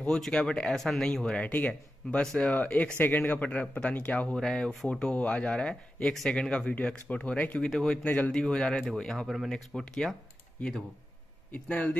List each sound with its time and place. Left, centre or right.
0.0 s speech: centre
1.4 s speech: left
4.4 s speech: centre
7.7 s speech: centre
8.0 s speech: centre
11.5 s speech: left